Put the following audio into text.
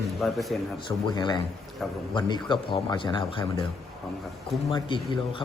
100%ครับ สมบูรณ์แข็งแรง ครับผม วันนี้ก็พร้อมเอาชนะกับใครเหมือนเดิม พร้อมครับ คุมมากี่กิโลครับ